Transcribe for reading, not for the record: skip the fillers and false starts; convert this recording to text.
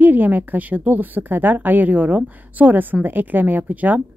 Bir yemek kaşığı dolusu kadar ayırıyorum. Sonrasında ekleme yapacağım.